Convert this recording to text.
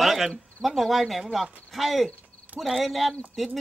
แล้วกัน มันบอกว่าไง มันบอก ใครผู้ใดแล่นติด